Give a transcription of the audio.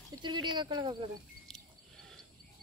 ඉතුරු ගෙඩිය කක්කලා කපලා ගන්න.